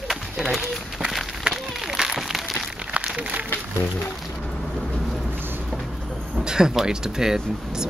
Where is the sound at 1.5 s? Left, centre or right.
Centre.